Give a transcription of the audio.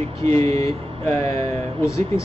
Que os itens